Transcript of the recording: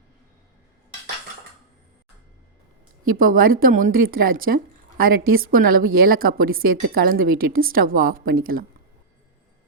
இப்போ வறுத்த முந்திரி திராட்சை அரை டீஸ்பூன் அளவு ஏலக்காய் பொடி சேர்த்து கலந்து விட்டுட்டு ஸ்டவ் ஆஃப் பண்ணிக்கலாம்.